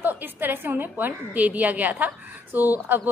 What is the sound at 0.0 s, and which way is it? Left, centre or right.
A woman's voice, right.